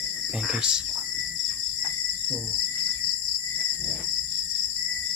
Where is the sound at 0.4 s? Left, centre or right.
Centre.